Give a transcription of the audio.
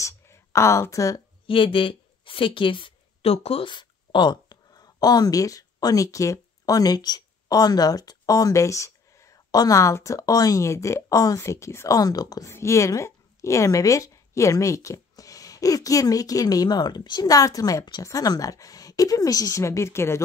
6, 7, 8, 9, 10, 11, 12, 13, 14, 15, 16, 17, 18, 19, 20, 21, 22. İlk 22 ilmeğimi ördüm. Şimdi artırma yapacağız hanımlar. İpimi şişime bir kere